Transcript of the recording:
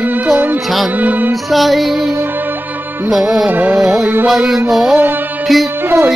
降塵世，來為我脫開。